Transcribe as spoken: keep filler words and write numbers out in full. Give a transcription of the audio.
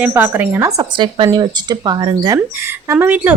Time பார்க்குறீங்கன்னா subscribe பண்ணி வச்சுட்டு பாருங்கள். நம்ம வீட்டில்.